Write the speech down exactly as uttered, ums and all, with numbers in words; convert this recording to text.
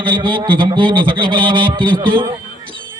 కల్పోక్త సంపూర్ణ సకల ఫలావాప్తిరస్తు.